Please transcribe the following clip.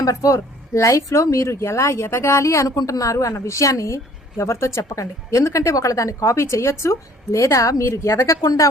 Number 4, లైఫ్లో మీరు ఎలా ఎదగాలి అనుకుంటున్నారు అన్న విషయాన్ని ఎవరితో చెప్పకండి. ఎందుకంటే ఒకళ్ళు దాన్ని కాపీ చేయొచ్చు, లేదా మీరు ఎదగకుండా.